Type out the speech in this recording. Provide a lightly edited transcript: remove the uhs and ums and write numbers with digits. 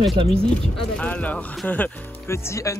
Mettre la musique. Ah, d'accord. Alors, petit.